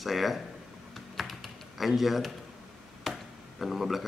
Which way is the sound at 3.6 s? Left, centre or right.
Centre.